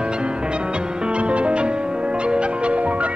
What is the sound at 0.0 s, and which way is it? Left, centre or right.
Music, right.